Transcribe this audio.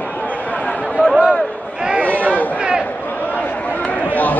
哇！